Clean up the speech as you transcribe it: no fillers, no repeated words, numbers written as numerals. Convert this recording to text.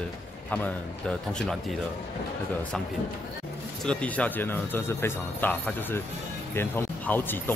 他们的通讯软体的那个商品。这个地下街呢，真的是非常的大，它就是连通好几栋。